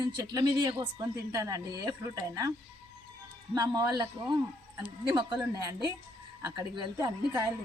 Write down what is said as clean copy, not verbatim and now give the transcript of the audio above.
నేను చెట్ల మీద కోసుకొని తింటానండి ఏ ఫ్రూట్ అయినా. మా అమ్మ వాళ్ళకు అన్ని మొక్కలు ఉన్నాయండి. అక్కడికి వెళ్తే అన్ని కాయలు.